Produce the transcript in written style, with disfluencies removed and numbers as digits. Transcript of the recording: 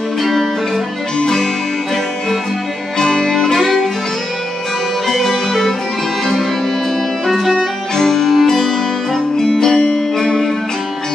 (no speech)